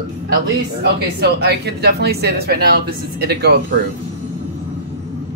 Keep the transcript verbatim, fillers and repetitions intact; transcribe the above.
At least, okay, so I can definitely say this right now, this is Indigo approved.